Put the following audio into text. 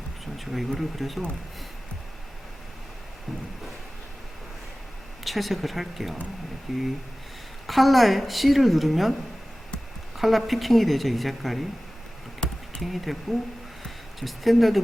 그죠? 제가 이거를 그래서 채색을 할게요. 여기 칼라에 C를 누르면 color picking이 되죠. 이 색깔이 이렇게 picking이 되고, standard.